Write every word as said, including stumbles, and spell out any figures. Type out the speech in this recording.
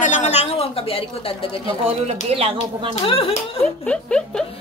Langalangaw ang kabi ari ko dandagan niya. Mapolo labi langaw ko man.